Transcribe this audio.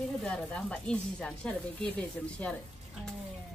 होदो आरो दा होमबा इजि जानोसै आरो बे गेब्लेजोबनोसै आरो।